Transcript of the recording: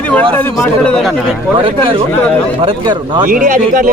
భరత్ గారు, ఈడీ అధికారులు.